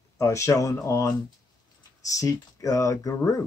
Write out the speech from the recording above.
shown on SeatGuru.